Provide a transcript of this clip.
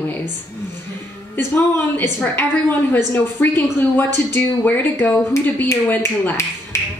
Anyways. This poem is for everyone who has no freaking clue what to do, where to go, who to be, or when to laugh.